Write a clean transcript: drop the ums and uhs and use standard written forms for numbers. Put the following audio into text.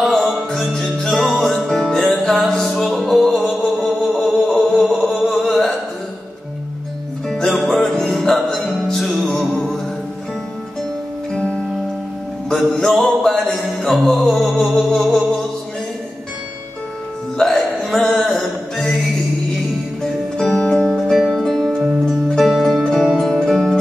How could you do it? And I swore that there weren't nothing to it. But nobody knows me like my baby.